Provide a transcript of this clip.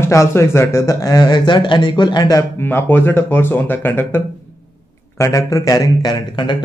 Must also exert an equal and opposite force on the conductor carrying current.